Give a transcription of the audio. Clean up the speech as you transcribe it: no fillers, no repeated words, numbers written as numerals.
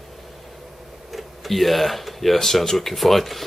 Yeah, sounds working fine.